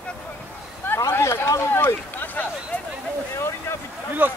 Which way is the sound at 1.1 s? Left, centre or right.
Left.